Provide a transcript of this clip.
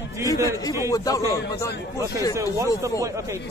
Even without Ramadan, you call shirk, okay, so what's the point? Okay,